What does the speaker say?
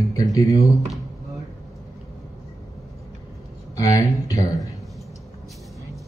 Continue. And third.